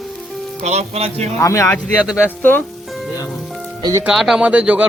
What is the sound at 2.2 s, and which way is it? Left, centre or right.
Speech, left.